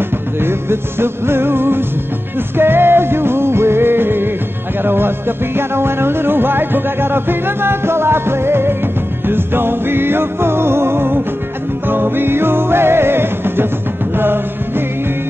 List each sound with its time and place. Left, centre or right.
0.4 s music: right